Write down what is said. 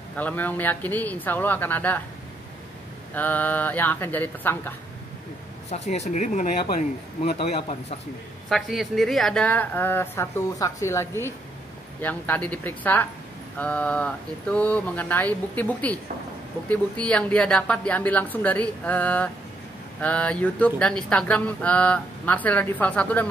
Kalau memang meyakini, insya Allah akan ada yang akan jadi tersangka. Saksinya sendiri mengenai apa nih? Mengetahui apa nih saksinya? Saksinya sendiri ada satu saksi lagi yang tadi diperiksa, itu mengenai bukti-bukti. Bukti-bukti yang dia dapat diambil langsung dari YouTube dan Instagram Marcel Radhival 1 dan